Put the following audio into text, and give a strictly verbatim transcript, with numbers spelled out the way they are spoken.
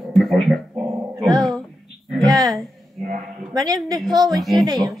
Hello? Yeah. My name is Nicole. What's your name?